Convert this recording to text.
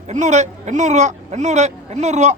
800 800 രൂപ, 800 800 രൂപ.